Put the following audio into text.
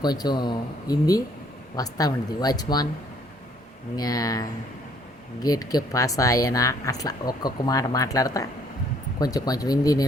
కొంచెం హిందీ వస్తూ ఉండేది. వాచ్మాన్ గేట్కే పాస్ ఆయనా అట్లా ఒక్కొక్క మాట మాట్లాడుతూ కొంచెం కొంచెం హిందీ.